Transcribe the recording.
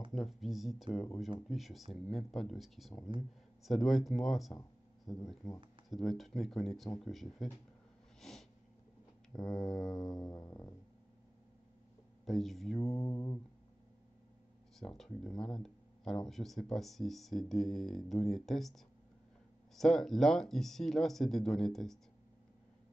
Visites aujourd'hui, je sais même pas d'où est-ce qu'ils sont venus. Ça doit être moi, ça. Ça doit être moi. Ça doit être toutes mes connexions que j'ai faites. Page view, c'est un truc de malade. Alors, je sais pas si c'est des données test. Ça, là, ici, là, c'est des données test.